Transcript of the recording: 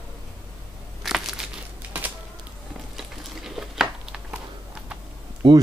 O